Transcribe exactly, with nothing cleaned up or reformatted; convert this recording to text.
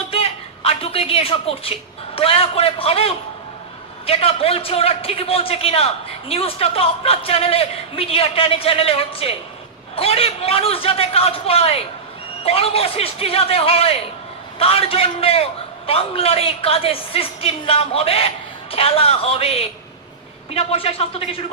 মধ্যে আর ঢুকে গিয়ে এসব করছে। দয়া করে ভাবুন, যেটা বলছে ওরা ঠিক বলছে কিনা। নিউজটা তো আপনার চ্যানেলে, মিডিয়া টেনে চ্যানেলে হচ্ছে। গরিব মানুষ যাতে কাজ পায়, কর্মসৃষ্টি যাতে হয়, তার জন্য বাংলার এই কাজের সৃষ্টির নাম হবে খেলা হবে। বিনা পয়সায় স্বাস্থ্য থেকে শুরু।